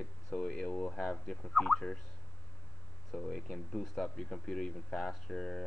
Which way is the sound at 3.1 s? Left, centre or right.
Centre.